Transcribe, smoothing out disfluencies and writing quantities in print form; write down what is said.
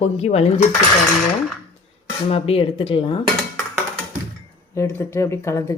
பொங்கி வழிஞ்சிருச்சு பாருங்க. நம்ம அப்படியே எடுத்துக்கலாம். எடுத்துட்டு அப்படியே கலந்து.